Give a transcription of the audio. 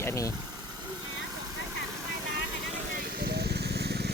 อันนี้